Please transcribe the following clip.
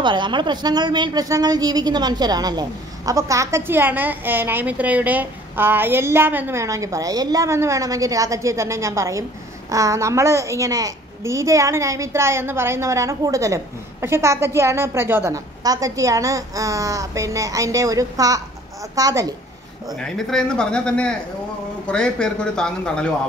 പറയാം. നമ്മൾ പ്രശ്നങ്ങൾ മേൽ പ്രശ്നങ്ങൾ ജീവിക്കുന്ന മനുഷ്യരാണല്ലേ. അപ്പോൾ കാക്കച്ചിയാണ് നൈമിത്രയുടെ എല്ലാം എന്ന് വേണമെങ്കിൽ പറയാം. എല്ലാം എന്ന് വേണമെങ്കിൽ കാക്കച്ചിയെ തന്നെ ഞാൻ പറയും. നമ്മൾ ഇങ്ങനെ ദീജയാണ് നൈമിത്ര എന്ന് പറയുന്നവരാണ് കൂടുതലും. പക്ഷെ കാക്കച്ചിയാണ് പ്രചോദനം, കാക്കച്ചിയാണ് പിന്നെ അതിന്റെ ഒരു കാതലി. നൈമിത്ര എന്ന് പറഞ്ഞാൽ തന്നെ കുറേ പേർക്കൊരു താങ്ങും തണലും.